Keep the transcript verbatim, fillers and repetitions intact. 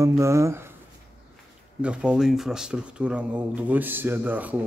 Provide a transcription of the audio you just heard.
Da qapalı infrastrukturanın olduğu hissəyə daxil.